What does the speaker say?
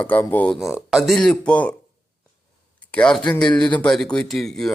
നടക്കാൻ പോകുന്നത്. അതിലിപ്പോൾ ക്യാപ്റ്റൻ ഗില്ലിന് പരിക്ക് പറ്റിയിരിക്കുകയാണ്.